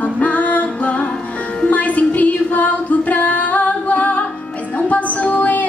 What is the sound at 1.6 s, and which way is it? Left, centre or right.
Female singing, left.